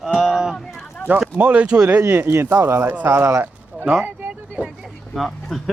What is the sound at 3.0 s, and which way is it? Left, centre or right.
Speech, right.